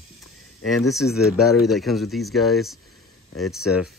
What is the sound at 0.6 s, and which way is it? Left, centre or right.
Speech, centre.